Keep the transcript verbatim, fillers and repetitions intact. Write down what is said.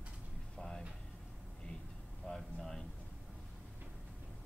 Three, five, eight, five, nine.